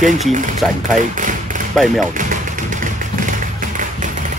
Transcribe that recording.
先行展开拜庙礼。